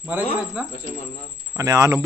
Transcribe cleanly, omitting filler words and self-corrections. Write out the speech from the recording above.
मरायचे नाहीत ना? आणि अनुभव.